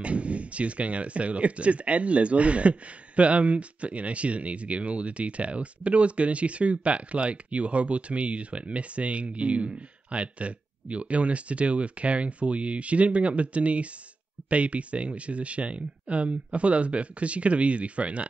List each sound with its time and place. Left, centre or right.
0.0 s speech: right